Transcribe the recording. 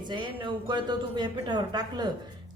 उकळतं तूप या पिठावर टाकलं.